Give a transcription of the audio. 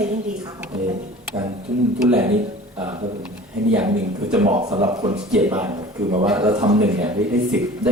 ยิ่งดีคะของคุณบัณฑิต การทุ่นแรงนี่ถ้าผมให้นิยามหนึ่งคือจะเหมาะสำหรับคนขี้เกียจมากครับคือหมายว่าเราทำหนึ่งเนี่ยเฮ้ยได้10ได้